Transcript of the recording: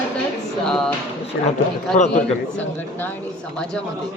एखादी संघटना आणि समाजामध्ये.